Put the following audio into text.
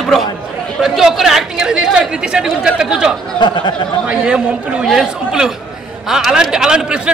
Bro ప్రతి ఒక్కరు acting అనేది చేస్తారు. కృతి శెట్టి గురించి చెప్తా కూర్చో. ఏ మంపులు ఏ సొంపులు, అలాంటి ప్రెసిడెంట్.